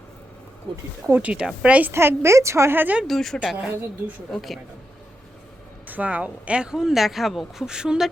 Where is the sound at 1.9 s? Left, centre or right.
Right.